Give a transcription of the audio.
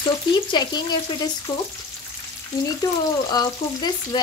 So keep checking if it is cooked. You need to cook this well.